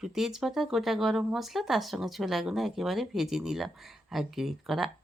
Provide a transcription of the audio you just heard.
তেজপাতা, গোটা গরম মশলা, তার সঙ্গে ছোলাগুলো একেবারে ভেজে নিলাম। আর গ্রেট করা।